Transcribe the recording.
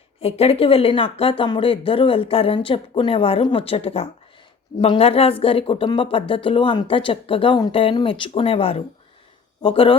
ఎక్కడికి వెళ్ళినా అక్క తమ్ముడు ఇద్దరూ వెళ్తారని చెప్పుకునేవారు ముచ్చటగా. బంగార్రాజు గారి కుటుంబ పద్ధతులు అంతా చక్కగా ఉంటాయని మెచ్చుకునేవారు. ఒకరోజు.